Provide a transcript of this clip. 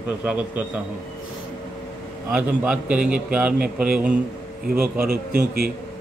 पर स्वागत करता हूं। आज हम बात करेंगे प्यार में पड़े उन युवक और युवतियों की।